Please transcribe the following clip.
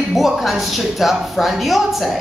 Boa constrictor from the outside.